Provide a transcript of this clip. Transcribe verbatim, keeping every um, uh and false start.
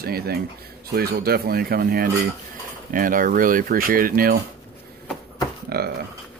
Anything. So these will definitely come in handy, and I really appreciate it, Neil. Uh,